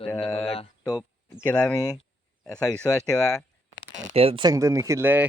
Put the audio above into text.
तर टोप केला मी, असा विश्वास ठेवा. तेच सांगतो निखिल.